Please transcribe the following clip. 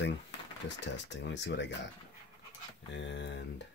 Just testing. Let me see what I got. And